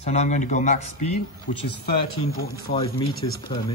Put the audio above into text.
So now I'm going to go max speed, which is 13.5 meters per minute.